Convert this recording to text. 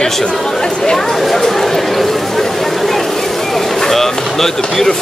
Note the beautiful